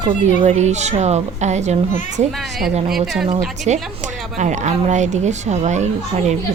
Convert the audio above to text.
বিয়েবাড়ির সব আয়োজন হচ্ছে, সাজানো গোছানো হচ্ছে। আর আমরা এদিকে সবাই ঘরের।